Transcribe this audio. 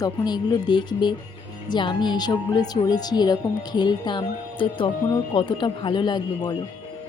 তখন এগুলো দেখবে যে আমি এইসবগুলো চড়েছি, এরকম খেলতাম, তো তখন ওর কতটা ভালো লাগবে বলো।